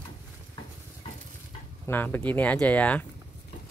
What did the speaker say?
Nah, begini aja ya.